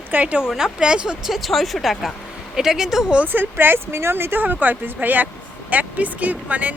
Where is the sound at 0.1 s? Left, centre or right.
Right.